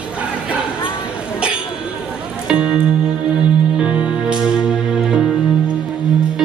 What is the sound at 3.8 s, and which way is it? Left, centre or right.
Music, centre.